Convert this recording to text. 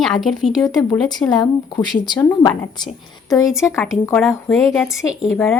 আগের ভিডিওতে বলেছিলাম খুশির জন্য বানাচ্ছে। তো এই যে কাটিং করা হয়ে গেছে, এবার।